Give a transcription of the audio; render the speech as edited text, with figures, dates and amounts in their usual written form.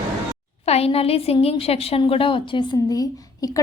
Finally singing section కూడా వచ్చేసింది. ఇక్కడ.